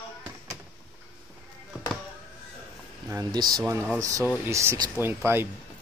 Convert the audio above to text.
And this one also is 6.5.